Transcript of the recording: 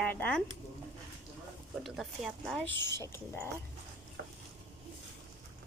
Yerden. Burada da fiyatlar şu şekilde.